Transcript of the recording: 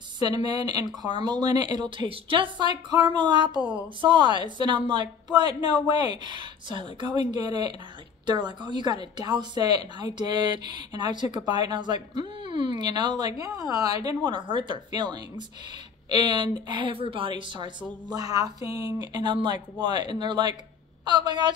Cinnamon and caramel in it. It'll taste just like caramel apple sauce. And I'm like, what? No way. So I like go and get it, and they're like, oh, you gotta douse it. And I did. And I took a bite and I was like, you know, like, yeah, I didn't want to hurt their feelings. And everybody starts laughing, and I'm like, what? And they're like, oh my gosh,